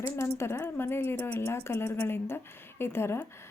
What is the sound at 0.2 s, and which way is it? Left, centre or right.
A woman's voice, left.